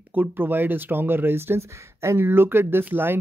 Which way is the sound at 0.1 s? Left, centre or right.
Right.